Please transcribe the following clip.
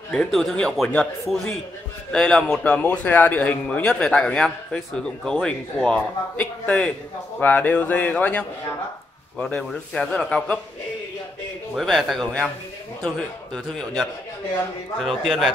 Đến từ thương hiệu của Nhật Fuji. Đây là một mẫu xe địa hình mới nhất về tại của em, với sử dụng cấu hình của XT và DOG các bác nhé. Và đây là một chiếc xe rất là cao cấp mới về tại cửa em, từ thương hiệu Nhật, từ đầu tiên về.